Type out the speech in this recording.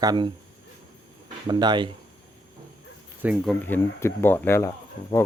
กัน บันได ซึ่งก็เห็นจุดบอดแล้วล่ะเพราะ